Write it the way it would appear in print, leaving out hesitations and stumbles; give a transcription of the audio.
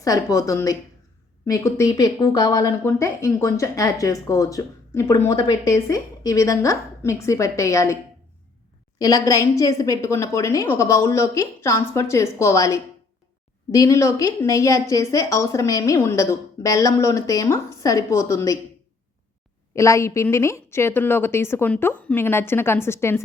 సరిపోతుంది. మీకు తీపి ఎక్కువ కావాలనుకుంటే ఇంకొంచెం యాడ్ చేసుకోవచ్చు. ఇప్పుడు మూత పెట్టేసి ఈ విధంగా మిక్సీ పట్టేయాలి. ఇలా గ్రైండ్ చేసి పెట్టుకున్న పొడిని ఒక బౌల్లోకి ట్రాన్స్ఫర్ చేసుకోవాలి. దీనిలోకి నెయ్యి యాడ్ చేసే అవసరం ఏమీ ఉండదు. బెల్లంలోని తేమ సరిపోతుంది. ఇలా ఈ పిండిని చేతుల్లోకి తీసుకుంటూ మీకు నచ్చిన కన్సిస్టెన్సీ.